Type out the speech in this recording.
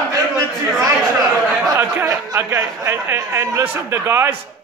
Okay, and listen, the guys.